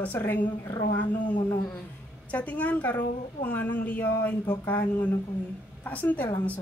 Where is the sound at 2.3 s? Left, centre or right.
Left.